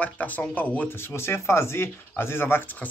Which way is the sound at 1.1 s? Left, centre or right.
Left.